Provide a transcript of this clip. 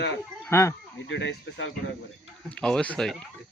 হ্যাঁ, ভিডিওটা স্পেশাল করে একবারে। অবশ্যই।